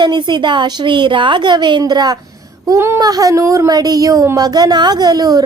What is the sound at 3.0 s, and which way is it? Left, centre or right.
Speech, right.